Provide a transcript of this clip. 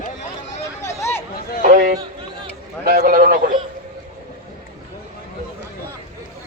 নয়াগোলার অনুকূলে।